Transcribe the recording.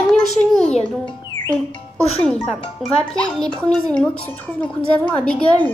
Bienvenue aux chenilles. Donc, au chenilles, pardon. On va appeler les premiers animaux qui se trouvent. Donc nous avons un bagel.